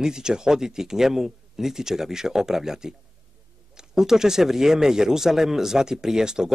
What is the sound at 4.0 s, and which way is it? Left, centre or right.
Speech, centre.